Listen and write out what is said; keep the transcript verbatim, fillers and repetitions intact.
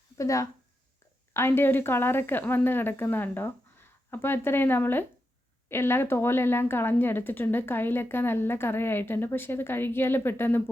അപ്പോൾ ഇതാ അതിന്റെ ഒരു കളറൊക്കെ വന്ന് കിടക്കുന്നുണ്ടോ. അപ്പോൾ അത്രയും നമ്മൾ എല്ലാ തോലെല്ലാം കളഞ്ഞെടുത്തിട്ടുണ്ട്. കയ്യിലൊക്കെ നല്ല കറയായിട്ടുണ്ട്. പക്ഷേ അത് കഴുകിയാൽ പെട്ടെന്ന്.